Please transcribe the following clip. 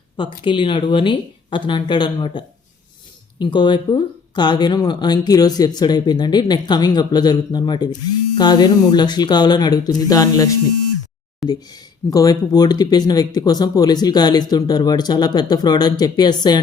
పక్కకి వెళ్ళి నడువు అని అతను అంటాడనమాట. ఇంకోవైపు కావ్యను ఇంక ఈరోజు ఎపిసోడ్ అయిపోయిందండి. నెక్స్ట్ కమింగ్ అప్లో జరుగుతుంది అనమాట ఇది. కావ్యను 3 లక్షలు కావాలని అడుగుతుంది ధాన్యలక్ష్మి. ఇంకోవైపు బోర్డు తిప్పేసిన వ్యక్తి కోసం పోలీసులు గాలిస్తుంటారు. వాడు చాలా పెద్ద ఫ్రాడ్ అని చెప్పి ఎస్ఐ.